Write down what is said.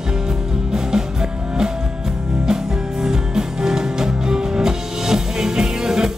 (no speech)